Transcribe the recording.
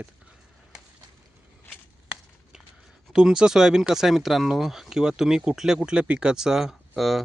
तुमचं सोयाबीन कसं आहे मित्रांनो, किंवा तुम्ही कुठल्या कुठल्या पिकाचा